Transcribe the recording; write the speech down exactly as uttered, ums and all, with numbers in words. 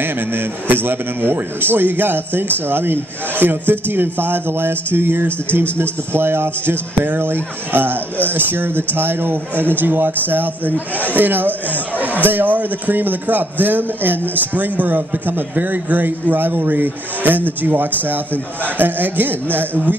And then his Lebanon Warriors. Well, you gotta think so. I mean, you know, fifteen and five the last two years. The team's missed the playoffs just barely. Uh, a share of the title in the G W A C South, and you know, they are the cream of the crop. Them and Springboro have become a very great rivalry in the G W A C South. And, uh, again, uh, we.